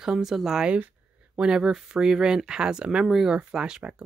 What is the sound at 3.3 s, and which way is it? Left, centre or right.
Speech, centre.